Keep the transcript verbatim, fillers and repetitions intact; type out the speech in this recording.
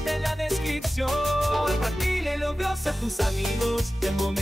En la descripción. Compartile los videos a tus amigos. El momento.